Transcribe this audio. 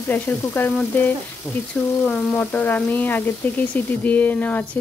Pressure কুকারের মধ্যে কিছু মটর আমি আগের থেকেই সিটি দিয়ে নেওয়া ছিল।